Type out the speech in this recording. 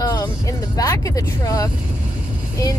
In the back of the truck, in